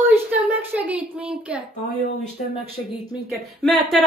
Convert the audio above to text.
Isten megsegít minket. A jó Isten megsegít minket. Mert te.